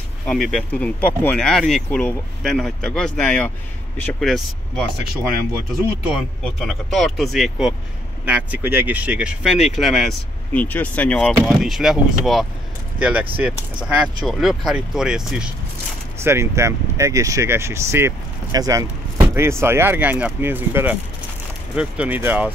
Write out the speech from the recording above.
amiben tudunk pakolni, árnyékoló, benne hagyta a gazdája, és akkor ez valószínűleg soha nem volt az úton, ott vannak a tartozékok, látszik, hogy egészséges a fenéklemez, nincs összenyalva, nincs lehúzva, tényleg szép ez a hátsó lökhárító rész is, szerintem egészséges és szép ezen része a járgánynak. Nézzünk bele rögtön ide az